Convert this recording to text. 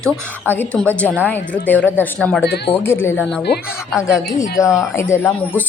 ಹಾಗೆ ತುಂಬ ಜನ ಇದ್ದರು. ದೇವರ ದರ್ಶನ ಮಾಡೋದಕ್ಕೆ ಹೋಗಿರಲಿಲ್ಲ ನಾವು. ಹಾಗಾಗಿ ಈಗ ಇದೆಲ್ಲ ಮುಗಿಸ್.